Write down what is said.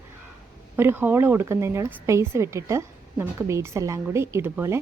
ഒരു whole കൊടുക്കുന്നതിനുള്ള space വിട്ടിട്ട് നമുക്ക് ബീഡ്സ് എല്ലാം കൂടി ഇതുപോലെ.